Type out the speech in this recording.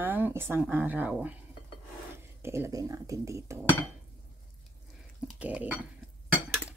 Ng isang araw. Kaya ilagay natin dito. Okay.